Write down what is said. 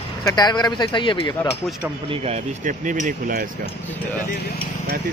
इसका टायर वगैरह भी सही सही है भैया पूरा? सब कुछ कंपनी का है, अभी स्टेपनी भी नहीं खुला है इसका। 35।